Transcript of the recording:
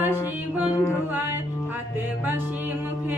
বাসি বন্ধু আয়, হাতে বাঁশি মুখে।